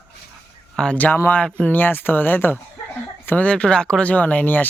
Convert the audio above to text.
আর জামা নিয়ে আসতে হবে, তাই তো? তুমি তো একটু রাগ করেছো না নিয়ে।